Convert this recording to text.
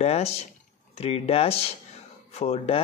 Dash 3 dash 4.